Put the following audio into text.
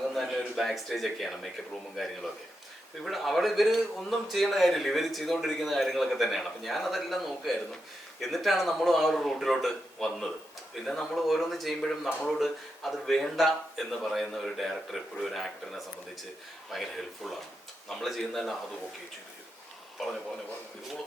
തന്നെ ഒരു back stage ഒക്കെയാണ്, മേക്കപ്പ് റൂമും കാര്യങ്ങളൊക്കെ. അപ്പൊ ഇവിടെ അവിടെ ഇവർ ഒന്നും ചെയ്യേണ്ട കാര്യമില്ല, ഇവർ ചെയ്തുകൊണ്ടിരിക്കുന്ന കാര്യങ്ങളൊക്കെ തന്നെയാണ്. അപ്പം ഞാനതെല്ലാം നോക്കുകയായിരുന്നു. എന്നിട്ടാണ് നമ്മളും ആ ഒരു റൂട്ടിലോട്ട് വന്നത്. പിന്നെ നമ്മൾ ഓരോന്ന് ചെയ്യുമ്പോഴും നമ്മളോട് അത് വേണ്ട എന്ന് പറയുന്ന ഒരു ഡയറക്ടർ എപ്പോഴും ഒരു ആക്ടറിനെ സംബന്ധിച്ച് ഭയങ്കര ഹെൽപ്ഫുള്ളാണ്. നമ്മൾ ചെയ്യുന്നതെല്ലാം അത് ഓക്കെ ചെയ്തു ചെയ്തു, പറഞ്ഞു പറഞ്ഞു പറഞ്ഞു ഇതുപോലെ.